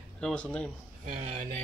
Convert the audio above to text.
What was the name?